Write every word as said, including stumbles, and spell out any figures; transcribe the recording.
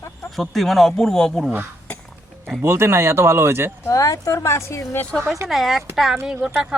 সত্যি মানে অপূর্ব অপূর্ব, বলতে নাই এত ভালো হয়েছে। ওই তোর মাসি মেশো কইছে না একটা আমি গোটা খাবো।